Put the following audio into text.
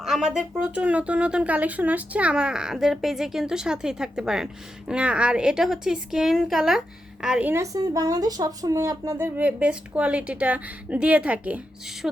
আমাদের প্রচুর নতুন নতুন কালেকশন আসছে, আমাদের পেজে কিন্তু সাথেই থাকতে পারেন। আর এটা হচ্ছে স্কিন কালার। আর ইনোসেন্স বাংলাদেশ সবসময় আপনাদের বেস্ট কোয়ালিটিটা দিয়ে থাকে।